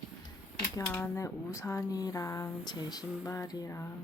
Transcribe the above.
여기 안에 우산이랑 제 신발이랑.